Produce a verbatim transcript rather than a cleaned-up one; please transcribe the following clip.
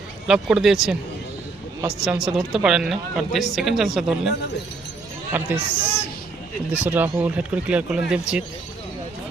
লব করে দিয়েছেন, ফার্স্ট চান্সে ধরতে পারেন না পারদেশ, সেকেন্ড চান্সে ধরলেন পারদেশ। উদ্দেশ্য রাহুল হেড করে ক্লিয়ার করলেন দেবজিৎ।